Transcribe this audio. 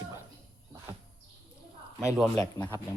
บาทนะครับ ไม่รวม rack นะครับยัง